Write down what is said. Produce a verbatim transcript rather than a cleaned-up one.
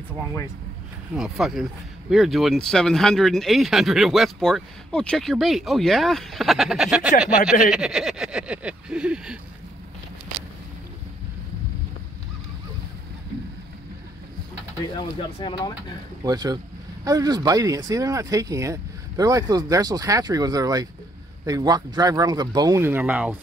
It's a long ways. Oh, fucking. We are doing seven hundred and eight hundred at Westport. Oh, check your bait. Oh, yeah? You check my bait. Hey, that one's got a salmon on it. Which is, oh, they're just biting it. See, they're not taking it. They're like those, there's those hatchery ones that are like, they walk, drive around with a bone in their mouth.